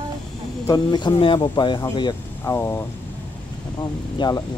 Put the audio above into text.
ຕອນຄັນແມ່ບໍ່ໄປ ເຮົາກໍຢາກເອົາ ຢ່າລະ.